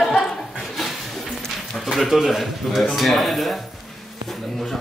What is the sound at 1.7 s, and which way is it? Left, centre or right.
Speech, centre.